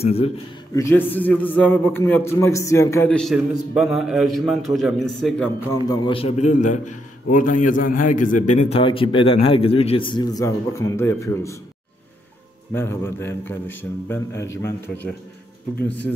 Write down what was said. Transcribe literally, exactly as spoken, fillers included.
Ücretsiz yıldızname bakımı yaptırmak isteyen kardeşlerimiz bana Ercüment Hocam Instagram kanalından ulaşabilirler. Oradan yazan herkese, beni takip eden herkese ücretsiz yıldızname bakımını da yapıyoruz. Merhaba değerli kardeşlerim, ben Ercüment Hoca. Bugün siz